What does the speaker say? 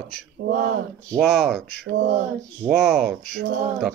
Watch. Watch. Watch. Watch. طب.